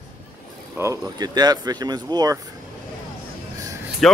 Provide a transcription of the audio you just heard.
Oh, look at that, Fisherman's Wharf. Let's go.